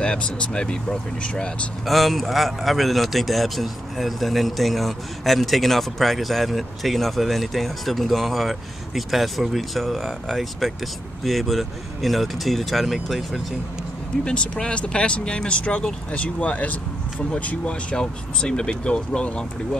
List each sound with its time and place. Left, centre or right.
0.0 s speech: left
1.9 s speech: centre
14.2 s speech: left